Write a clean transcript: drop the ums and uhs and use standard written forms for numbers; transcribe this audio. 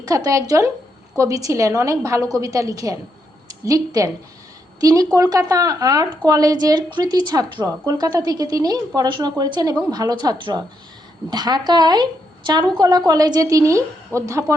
বিখ্যাত একজন কবি ছিলেন, অনেক ভালো কবিতা লিখতেন। তিনি কলকাতা আর্ট কলেজের কৃতি ছাত্র। কলকাতা থেকে তিনি পড়াশোনা করেছেন এবং ভালো ছাত্র। ঢাকায় চারুকলা কলেজে তিনি অধ্যাপনা।